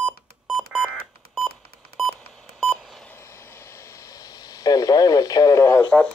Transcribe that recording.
Environment Canada has